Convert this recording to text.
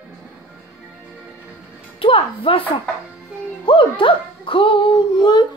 Toi, Vincent. Oh, d'accord.